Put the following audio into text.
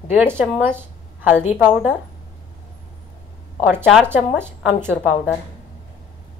1.5 चम्मच हल्दी पाउडर और 4 चम्मच अमचूर पाउडर।